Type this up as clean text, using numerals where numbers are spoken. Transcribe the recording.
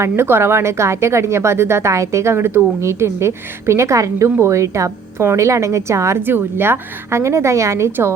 മണ്ണ് കുറവാണ്. കാറ്റൊക്കെ അടിഞ്ഞപ്പോൾ അത് ഇതാ താഴത്തേക്ക് അങ്ങോട്ട് തൂങ്ങിയിട്ടുണ്ട്. പിന്നെ കറണ്ടും പോയിട്ടാ, ഫോണിലാണെങ്കിൽ ചാർജും ഇല്ല. അങ്ങനെ ഇതാ ഞാൻ.